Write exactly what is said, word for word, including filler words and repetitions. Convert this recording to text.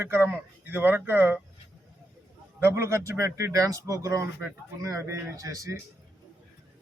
కార్యక్రమం ఇది వరకు డబ్బులు ఖర్చు పెట్టి డ్యాన్స్ ప్రోగ్రాంలు పెట్టుకుని అవి ఇవి చేసి.